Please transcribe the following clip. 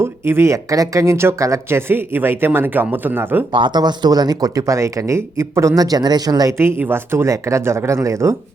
ఇవి ఎక్కడెక్కడి నుంచో కలెక్ట్ చేసి ఇవైతే మనకి అమ్ముతున్నారు. పాత వస్తువులని కొట్టిపారేయకండి. ఇప్పుడున్న జనరేషన్లో అయితే ఈ వస్తువులు ఎక్కడా దొరకడం లేదు.